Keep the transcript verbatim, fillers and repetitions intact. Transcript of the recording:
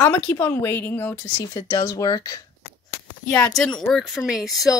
I'm gonna keep on waiting though to see if it does work. Yeah, it didn't work for me, so.